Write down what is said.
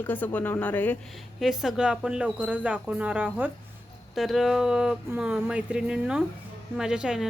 कसं बनवणार आहे, हे सगळं आपण लवकरच दाखवणार आहोत. तर मैत्रिणींनो, माझ्या चॅनल.